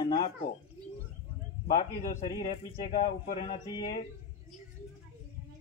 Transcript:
नाक को, बाकी जो शरीर है पीछे का ऊपर रहना चाहिए।